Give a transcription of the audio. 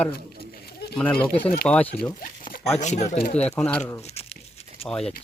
আর মানে লোকেশনে পাওয়া ছিল, কিন্তু এখন আর পাওয়া যাচ্ছে।